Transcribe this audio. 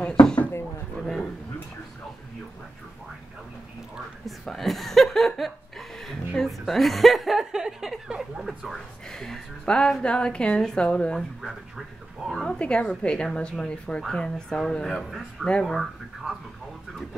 Much they want for that. It's fun. It's fun. $5 can of soda. I don't think I ever paid that much money for a can of soda. Never. Never.